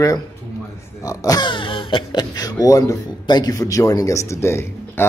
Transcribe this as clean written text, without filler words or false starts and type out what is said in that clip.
2 months. Wonderful. Thank you for joining us today.